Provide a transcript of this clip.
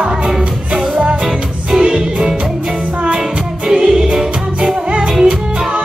So lovely to see when you're smiling at me. I'm so happy that.